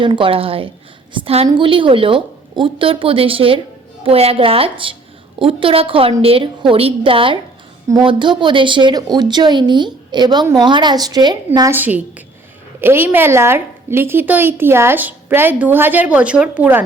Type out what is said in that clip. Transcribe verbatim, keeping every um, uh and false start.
করা হয়। স্থানগুলি হলো উত্তরপ্রদেশের প্রয়াগরাজ, উত্তরাখণ্ডের হরিদ্বার, মধ্যপ্রদেশের উজ্জয়িনী এবং মহারাষ্ট্রের নাসিক। এই মেলার লিখিত ইতিহাস প্রায় দু হাজার বছর পুরানো।